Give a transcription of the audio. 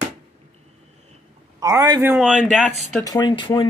Alright everyone, that's the 2020.